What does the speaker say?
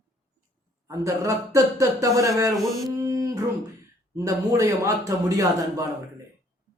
அந்த ரத்தத்தை தவிர வேற ஒன்றும் இந்த மூளையை மாற்ற முடியாது அன்பானவர்களே.